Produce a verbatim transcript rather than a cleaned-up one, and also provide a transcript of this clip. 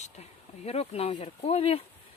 Огірок на огіркові.